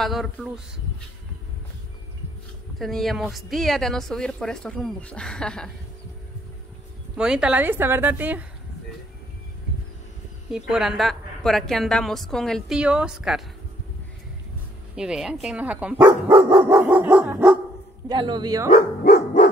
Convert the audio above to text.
Plus. Teníamos días de no subir por estos rumbos. Bonita la vista, ¿verdad, tío? Sí. Y por aquí andamos con el tío Oscar. Y vean quién nos acompañó. ¿Ya lo vio?